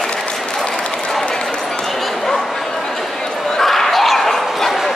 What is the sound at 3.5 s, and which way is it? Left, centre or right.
Bow-wow, centre.